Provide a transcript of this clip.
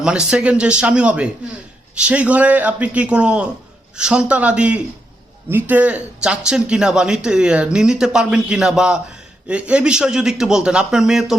মানে সেকেন্ড যে স্বামী হবে সেই ঘরে আপনি কি কোনো সন্তান আদি নিতে চাচ্ছেন কিনা বা নিতে পারবেন কিনা, বা এ বিষয়ে যদি একটু বলতেন। আপনার মেয়ে তো।